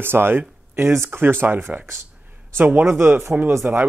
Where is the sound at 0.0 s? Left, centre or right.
Right.